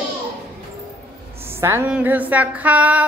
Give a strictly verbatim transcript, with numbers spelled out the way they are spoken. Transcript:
संघ सखा।